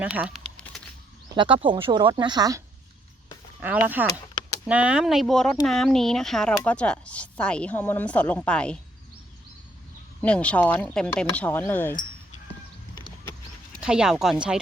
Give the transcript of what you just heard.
นะคะ แล้วก็ผงชูรสนะคะ เอาละค่ะ น้ำในบัวรดน้ำนี้นะคะ เราก็จะใส่ฮอร์โมนนมสดลงไป1ช้อนเต็มเต็มช้อนเลยเขย่าก่อนใช้